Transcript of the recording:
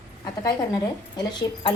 आता काय करणार आहे, याला शेप.